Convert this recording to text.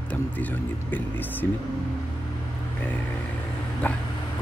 Tanti sogni bellissimi. Dai.